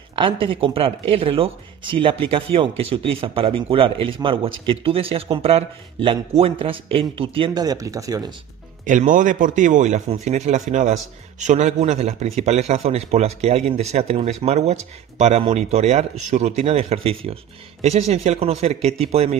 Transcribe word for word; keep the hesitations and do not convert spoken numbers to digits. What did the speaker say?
Antes de comprar el reloj si la aplicación que se utiliza para vincular el smartwatch que tú deseas comprar la encuentras en tu tienda de aplicaciones. El modo deportivo y las funciones relacionadas son algunas de las principales razones por las que alguien desea tener un smartwatch para monitorear su rutina de ejercicios. Es esencial conocer qué tipo de